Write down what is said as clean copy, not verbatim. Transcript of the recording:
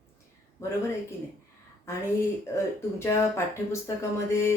बरोबर आहे की नाही? आणि तुमच्या पाठ्यपुस्तकामध्ये.